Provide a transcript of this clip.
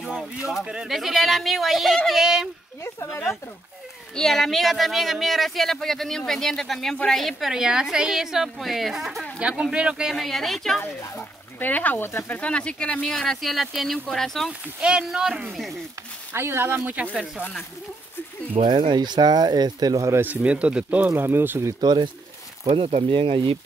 Decirle al amigo allí que... Y a la amiga también, amiga Graciela, pues yo tenía un pendiente también por ahí, pero ya se hizo, pues ya cumplí lo que ella me había dicho, pero es a otra persona. Así que la amiga Graciela tiene un corazón enorme. Ha ayudado a muchas personas. Bueno, ahí está los agradecimientos de todos los amigos suscriptores. Bueno, también allí.